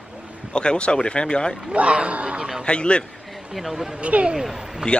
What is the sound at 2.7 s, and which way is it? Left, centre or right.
Speech, left.